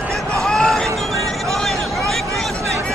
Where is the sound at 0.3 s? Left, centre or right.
Centre.